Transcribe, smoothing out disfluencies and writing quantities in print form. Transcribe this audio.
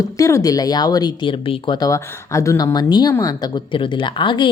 ಗೊತ್ತಿರೋದಿಲ್ಲ ಯಾವ ರೀತಿ ಇರಬೇಕು ಅಥವಾ ಅದು ನಮ್ಮ ನಿಯಮ ಅಂತ ಗೊತ್ತಿರೋದಿಲ್ಲ. ಹಾಗೆ.